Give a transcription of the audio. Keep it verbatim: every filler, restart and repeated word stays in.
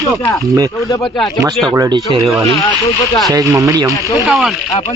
બે મસ્ત ક્વોલિટી છે રેવાની, સાઈઝમાં મીડિયમ.